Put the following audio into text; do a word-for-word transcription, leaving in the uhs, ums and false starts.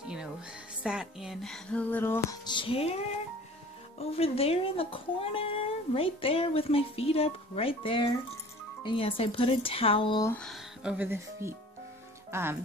You know, sat in the little chair over there in the corner, right there with my feet up, right there. And yes, I put a towel over the feet. Um,